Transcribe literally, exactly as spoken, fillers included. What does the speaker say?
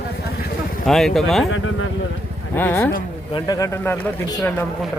ఆ, ఏంటమ్మా? ఆ? గంట గంటన్నరలో దినుసులు అన్ని అమ్ముకుంటారు.